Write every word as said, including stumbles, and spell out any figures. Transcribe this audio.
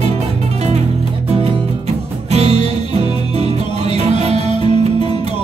Tiếng còi vang.